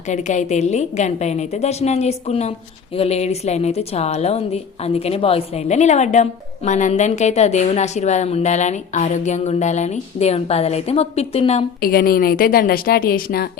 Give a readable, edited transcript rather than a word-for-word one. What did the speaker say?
అక్కడికైతే వెళ్ళి గణపయ్యనైతే దర్శనం చేసుకున్నాం. ఇక లేడీస్ లైన్ అయితే చాలా ఉంది, అందుకని బాయ్స్ లైన్లో నిలబడ్డాం. మనందరికైతే ఆ దేవుని ఆశీర్వాదం ఉండాలని, ఆరోగ్యంగా ఉండాలని దేవుని పాదాలు అయితే మొక్కిస్తున్నాం. ఇక నేనైతే దండ స్టార్ట్ చేసిన.